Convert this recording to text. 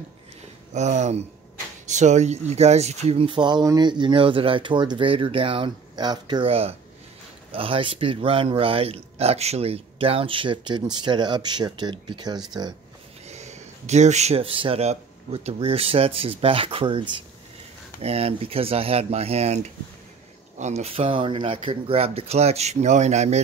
So you guys, if you've been following it, you know that I tore the Vaydor down after a high-speed run where I actually downshifted instead of upshifted because the gear shift setup with the rear sets is backwards, and because I had my hand on the phone and I couldn't grab the clutch, knowing I made